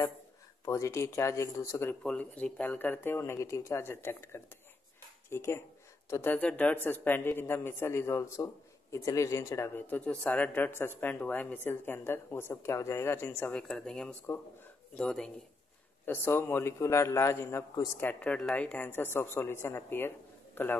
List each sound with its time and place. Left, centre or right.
0.7 s a man's voice: left
2.0 s speech: centre
3.2 s a man's voice: left
6.2 s a man's voice: left
9.8 s speech: left
13.5 s speech: centre
16.1 s a man's voice: left
18.5 s speech: centre